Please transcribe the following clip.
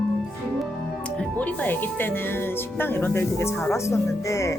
아니, 뽀리가 아기 때는 식당 이런 데를 되게 잘 왔었는데.